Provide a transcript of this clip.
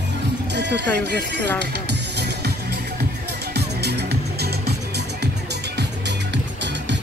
I tutaj już jest plaża.